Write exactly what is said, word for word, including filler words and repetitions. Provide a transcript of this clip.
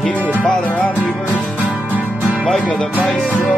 Here with Father Omniverse, Micah the Maestro.